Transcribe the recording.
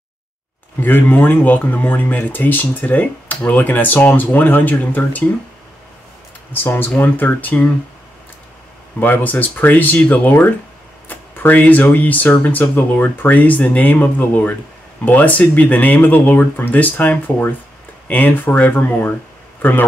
Good morning. Welcome to Morning Meditation today. We're looking at Psalms 113. Psalms 113, the Bible says, "Praise ye the Lord. Praise, O ye servants of the Lord. Praise the name of the Lord. Blessed be the name of the Lord from this time forth and forevermore. From the